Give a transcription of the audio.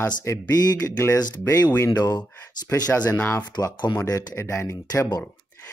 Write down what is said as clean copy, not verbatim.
Has a big glazed bay window spacious enough to accommodate a dining table.